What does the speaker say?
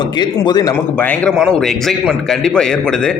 கேட்கும் போதே நமக்கு பயங்கரமான ஒரு எக்ஸைட்மெண்ட் கண்டிப்பாக ஏற்படுது.